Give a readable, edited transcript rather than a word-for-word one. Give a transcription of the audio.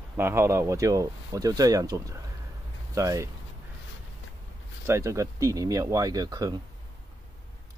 然后呢，我就这样种着，在这个地里面挖一个坑。